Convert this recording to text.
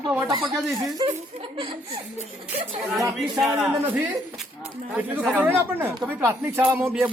Vote આપવા ક્યાં જઈશ? પ્રાથમિક શાળાની અંદર નથી, એટલી તો ખબર હોય ને આપણને કે ભાઈ પ્રાથમિક શાળામાં બે.